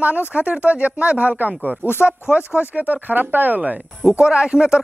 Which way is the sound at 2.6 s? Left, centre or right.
Right.